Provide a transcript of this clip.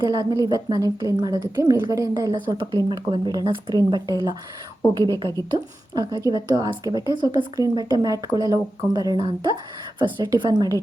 ಇದೆಲ್ಲ ಆದಮೇಲೆ ಇವತ್ತು ಮನೆ ಕ್ಲೀನ್ ಮಾಡೋದಕ್ಕೆ ಮೇಲ್ಗಡೆಯಿಂದ ಎಲ್ಲ ಸ್ವಲ್ಪ ಕ್ಲೀನ್ ಮಾಡ್ಕೊಬಂದುಬಿಡೋಣ. ಸ್ಕ್ರೀನ್ ಬಟ್ಟೆ ಎಲ್ಲ ಒಗಿಬೇಕಾಗಿತ್ತು. ಹಾಗಾಗಿ ಇವತ್ತು ಹಾಸಿಗೆ ಬಟ್ಟೆ, ಸ್ವಲ್ಪ ಸ್ಕ್ರೀನ್ ಬಟ್ಟೆ, ಮ್ಯಾಟ್ಗಳೆಲ್ಲ ಒಗ್ಕೊಂಬರೋಣ ಅಂತ ಫಸ್ಟ್ ಟಿಫನ್ ಮಾಡಿ.